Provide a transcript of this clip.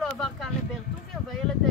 עבר כאן לבאר טוביה והילד.